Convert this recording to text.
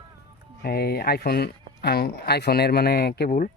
এই আইফোনের মানে কেবল।